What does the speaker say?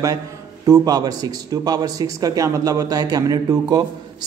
By 2 power 6। 2 power 6 का क्या मतलब होता है कि हमने 2 को